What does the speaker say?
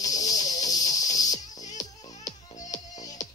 (no speech)